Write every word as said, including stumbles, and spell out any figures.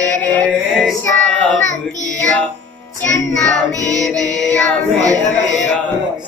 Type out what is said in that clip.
मेरे श्याम किया, चन्ना मेरे या मेरे।